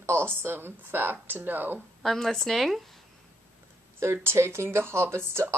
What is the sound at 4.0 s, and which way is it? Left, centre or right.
A woman's voice, right.